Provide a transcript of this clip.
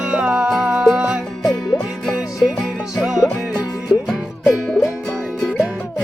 বিদেশিনীর সনে।